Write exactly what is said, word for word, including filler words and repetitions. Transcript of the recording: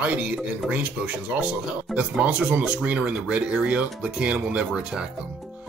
And range potions also help. If monsters on the screen are in the red area, the cannon will never attack them.